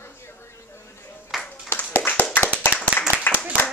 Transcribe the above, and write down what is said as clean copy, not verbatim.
Good.